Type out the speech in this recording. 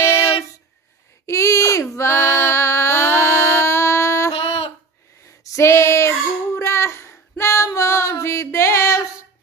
E vá. Segura na mão de Deus.